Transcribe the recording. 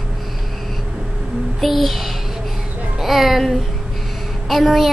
The Emily.